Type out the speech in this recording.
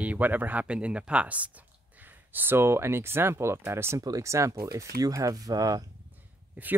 Whatever happened in the past. So an example of that, a simple example, if you have